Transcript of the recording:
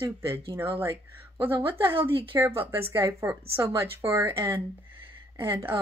Stupid, you know, like, well, then what the hell do you care about this guy for so much for? And